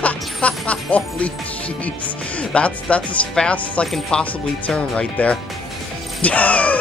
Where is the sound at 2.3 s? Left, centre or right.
Left.